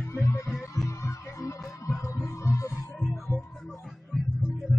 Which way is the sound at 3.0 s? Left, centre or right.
Centre.